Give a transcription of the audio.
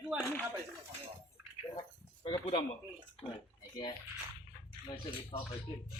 ไปกับผู้ดำเหรอ ไอ้แก เลยซื้อเขาไปขึ้น